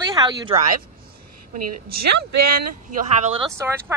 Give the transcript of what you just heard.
How you drive. When you jump in, you'll have a little storage compartment.